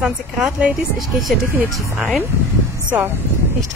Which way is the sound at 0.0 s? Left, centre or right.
Centre.